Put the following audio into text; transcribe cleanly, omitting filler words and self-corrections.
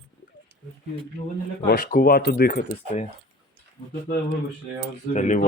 Трошки, ну ви не лякайтеся. Важкувато дихати стає. Вот это, вибачте, я вас завів. Та.